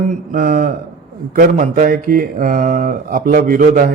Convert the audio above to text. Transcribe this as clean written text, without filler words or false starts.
कर म्हणताय की आपला विरोध आहे.